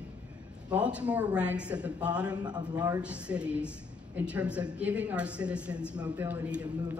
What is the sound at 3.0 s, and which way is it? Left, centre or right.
A woman's voice, centre.